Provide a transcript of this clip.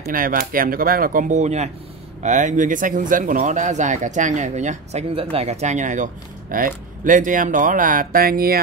Như này và kèm cho các bác là combo như này. Đấy, nguyên cái sách hướng dẫn của nó đã dài cả trang này rồi nhá. Sách hướng dẫn dài cả trang như này rồi. Đấy, lên cho em đó là tai nghe.